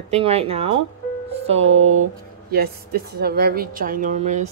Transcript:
Thing right now. So yes, this is a very ginormous.